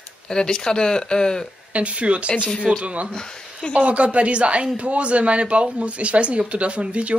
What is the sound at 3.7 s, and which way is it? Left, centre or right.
Speech, right.